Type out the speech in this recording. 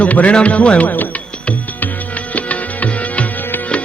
પરિણામ શું આવ્યું?